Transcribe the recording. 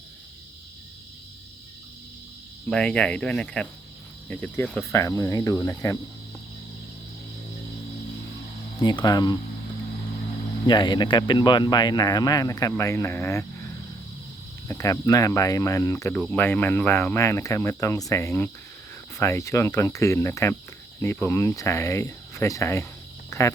ใบใหญ่ด้วยนะครับ เดี๋ยวจะเทียบกับฝ่ามือให้ดูนะครับ มีความ ใหญ่นะครับ เป็นบอนใบหนามากนะครับ ใบหนา นะครับ หน้าใบมันกระดูกใบมันวาวมากนะครับ เมื่อต้องแสง ไฟช่วงกลางคืนนะครับนี่ผมฉายไฟฉายคาด